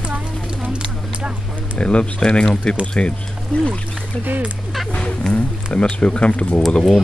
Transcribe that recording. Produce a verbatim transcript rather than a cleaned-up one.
They love standing on people's heads. Mm, they do. Mm, they must feel comfortable with a warm